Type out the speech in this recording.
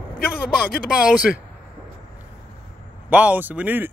Give us the ball. Get the ball, Osi. Ball, Osi. We need it.